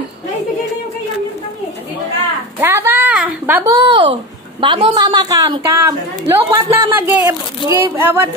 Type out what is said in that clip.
Naibigay na yung kay Yam yung tangi. Lava! Babu! Babu, mama, come, come. Look what Lama gave, what.